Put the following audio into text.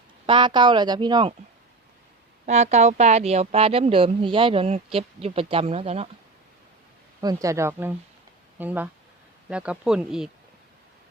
ปลาเก่าแล้วจ้ะพี่น้อง ปลาเก่าปลาเดียวปลาเดิมๆที่ยายดนเก็บอยู่ประจำเนาะจ้ะเนาะ เพิ่นจะดอกหนึ่งเห็นบ่ แล้วก็พุ่นอีก